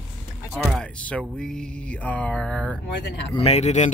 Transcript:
All right, so we are more than halfway. Made it into.